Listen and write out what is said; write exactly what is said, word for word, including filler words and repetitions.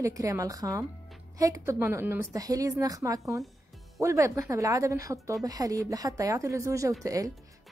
الكريمة الخام، هيك بتضمنوا انه مستحيل يزنخ معكم. والبيض نحن بالعادة بنحطه بالحليب لحتى يعطي لزوجة وتقل.